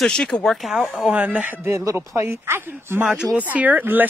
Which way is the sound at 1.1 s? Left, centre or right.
Centre.